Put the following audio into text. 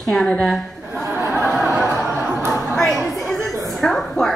Canada. All right, this isn't South Park.